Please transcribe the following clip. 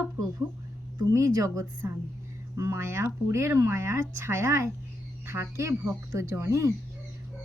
প্রভু তুমি জগৎ স্বামী। মায়াপুরের মায়ার ছায়ায় থাকে ভক্তজনে।